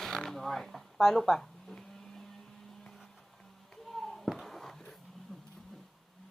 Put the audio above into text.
ไปลูกไป